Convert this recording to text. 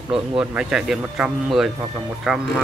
Đổi nguồn máy chạy điện 110 hoặc là 100.